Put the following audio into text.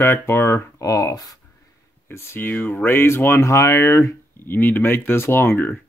Trackbar off. If you raise one higher, you need to make this longer.